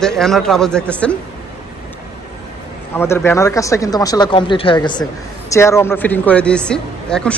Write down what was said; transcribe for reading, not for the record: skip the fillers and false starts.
NR travel দেখতেছেন, আমাদের ব্যানারের কাজটা কিন্তু মাশাআল্লাহ কমপ্লিট হয়ে গেছে। চেয়ারও আমরা ফিটিং করে দিয়েছি। এখন।